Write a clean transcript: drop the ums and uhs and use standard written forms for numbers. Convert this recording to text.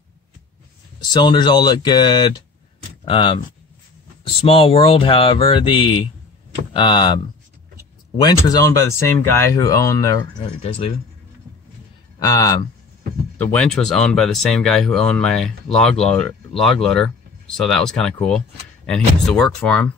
Cylinders all look good. Small world, however, the winch was owned by the same guy who owned the... Are you guys leaving? The winch was owned by the same guy who owned my log loader, so that was kind of cool. And he used to work for him.